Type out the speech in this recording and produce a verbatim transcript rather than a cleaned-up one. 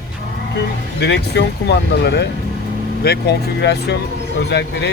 Tüm direksiyon kumandaları ve konfigürasyon özellikleri.